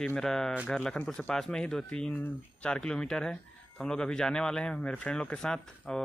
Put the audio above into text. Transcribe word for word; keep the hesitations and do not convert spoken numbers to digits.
मेरा घर लखनपुर से पास में ही दो तीन चार किलोमीटर है। तो हम लोग अभी जाने वाले हैं मेरे फ्रेंड लोग के साथ। और।